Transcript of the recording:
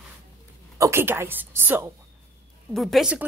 Okay, guys, so we're basically